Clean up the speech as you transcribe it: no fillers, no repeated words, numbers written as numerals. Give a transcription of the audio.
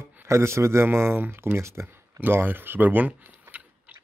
Haideți să vedem cum este. Da, e super bun.